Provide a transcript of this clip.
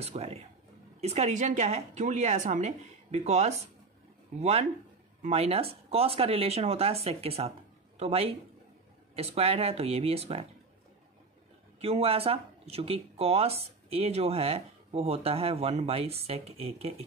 Square A. इसका reason क्या है, क्यों लिया ऐसा हमने? Because 1 minus cos का रिलेशन होता है सेक के साथ, तो भाई स्क्वायर है तो ये भी स्क्वायर। क्यों हुआ ऐसा? क्योंकि कॉस ए जो है वो होता है 1 बाई सेक ए के।